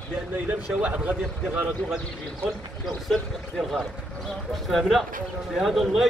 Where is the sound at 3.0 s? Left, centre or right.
Centre.